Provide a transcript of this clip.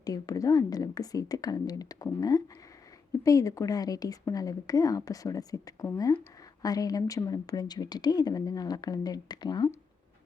தேவைப்படுதோ அந்தளவுக்கு சேர்த்து கலந்து எடுத்துக்கோங்க. இப்போ இது கூட அரை டீஸ்பூன் அளவுக்கு ஆப்ப சோடா சேர்த்துக்கோங்க. அரை எலுமிச்சம்பழம் புழிஞ்சு விட்டுட்டு இதை வந்து நல்லா கலந்து எடுத்துக்கலாம்.